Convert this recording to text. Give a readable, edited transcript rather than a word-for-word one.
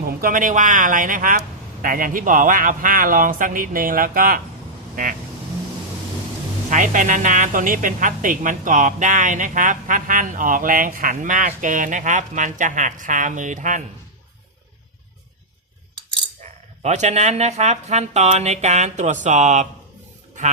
ผมก็ไม่ได้ว่าอะไรนะครับ แต่อย่างที่บอกว่าเอาผ้ารองสักนิดนึงแล้วก็ นะ ใช้ไปนานๆตัวนี้เป็นพลาสติกมันกรอบได้นะครับ ถ้าท่านออกแรงขันมากเกินนะครับ มันจะหักคามือท่าน เพราะฉะนั้นนะครับขั้นตอนในการตรวจสอบ